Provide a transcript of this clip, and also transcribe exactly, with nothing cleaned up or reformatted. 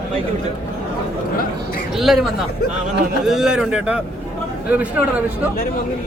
എല്ലാരും വന്നാ? എല്ലാരും ഉണ്ട് ചേട്ടാ. ഏ, വിഷ്ണു എവിടെടാ, വിഷ്ണു?